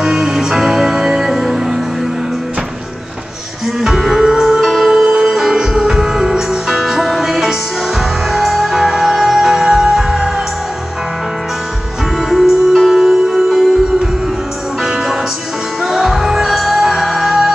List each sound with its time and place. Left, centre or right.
0.0 s music: centre
3.6 s music: centre
12.2 s music: centre
14.8 s music: centre